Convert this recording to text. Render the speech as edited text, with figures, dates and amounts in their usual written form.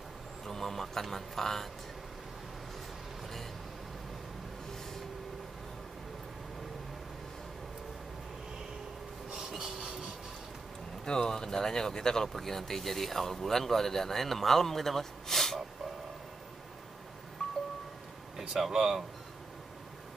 Rumah makan manfaat. Boleh. Itu kendalanya kalau kita kalau pergi nanti jadi awal bulan, kalau ada dananya 6 malam kita, Bos. Nggak apa-apa. Insya Allah.